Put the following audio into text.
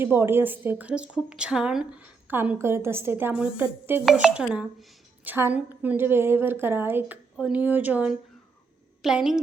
Body असते खरंच खूप छान काम करत असते. त्यामुळे प्रत्येक गोष्ट ना छान म्हणजे वेळेवर करा, एक नियोजन, प्लॅनिंग.